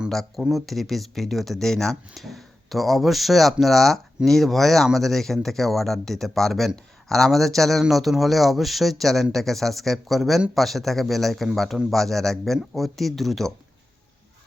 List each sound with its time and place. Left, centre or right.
0.1 s speech: centre